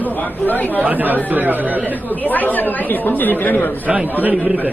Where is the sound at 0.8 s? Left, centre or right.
Right.